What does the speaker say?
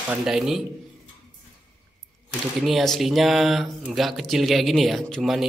Panda ini. Untuk ini aslinya nggak kecil kayak gini ya, cuman